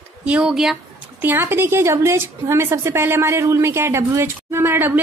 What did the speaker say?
ये हो गया। तो यहाँ पे देखिए WH हमें सबसे पहले हमारे रूल में क्या है, WH में हमारा WH।